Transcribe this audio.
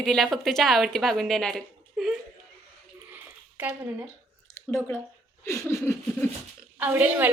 तिला फक्त चहावरती भागून देणार आहेत. काय बनवणार? ढोकळा. आवडेल मला.